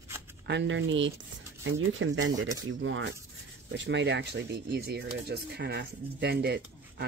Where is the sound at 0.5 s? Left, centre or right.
Right.